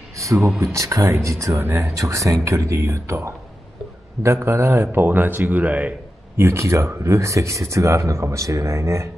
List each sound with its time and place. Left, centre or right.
0.2 s a sound: right
0.6 s speech: right
1.7 s a man's voice: right
2.0 s a man's voice: right
6.3 s speech: right